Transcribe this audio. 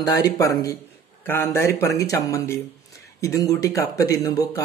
കാന്താരിപ്പറങ്കി ചമ്മന്തിയും ഇതും കൂട്ടി കപ്പ തിന്നുമ്പോൾ.